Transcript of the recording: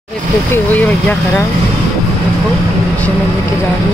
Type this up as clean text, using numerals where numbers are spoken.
Scooty हो गई है भैया ख़राब, देखो रिक्शे में लेके जा रही हूँ।